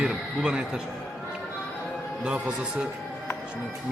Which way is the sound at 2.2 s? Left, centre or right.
Centre.